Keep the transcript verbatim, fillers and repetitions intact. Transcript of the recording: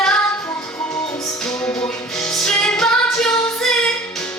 Kotku, spróbuj wstrzymać łzy.